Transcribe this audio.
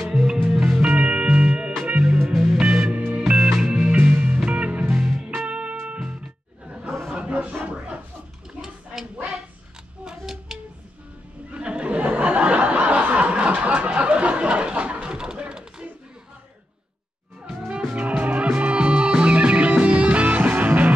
You're shivering. Yes, I'm wet for the first time. There seems to be hot air.